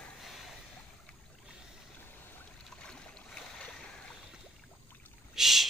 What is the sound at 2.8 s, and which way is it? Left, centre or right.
Boat, centre.